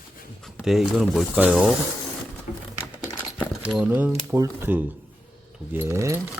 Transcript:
근데 이거는 뭘까요? 이거는 볼트 2개.